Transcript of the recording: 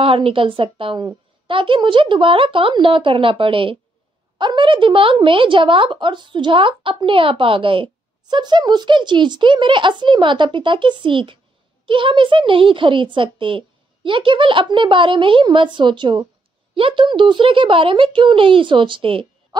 बाहर निकल सकता हूँ ताकि मुझे दोबारा काम ना करना पड़े। और मेरे दिमाग में जवाब और सुझाव अपने आप आ गए। सबसे मुश्किल चीज थी मेरे असली माता पिता की सीख कि हम इसे नहीं खरीद सकते, या केवल अपने बारे में ही मत सोचो, या तुम दूसरे के बारे में क्यों नहीं सोचते।